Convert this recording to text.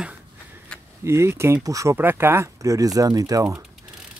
E quem puxou para cá, priorizando então.